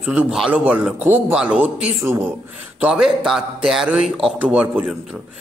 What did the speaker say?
শুধু ভালো বলল, খুব ভালো, অতি শুভ। তবে তা 13ই অক্টোবর পর্যন্ত।